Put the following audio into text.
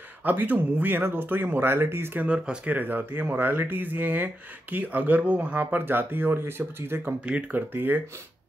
अब ये जो मूवी है ना दोस्तों, ये मोरालिटीज़ के अंदर फंस के रह जाती है। मोरालिटीज़ ये हैं कि अगर वो वहाँ पर जाती है और ये सब चीज़ें कंप्लीट करती है।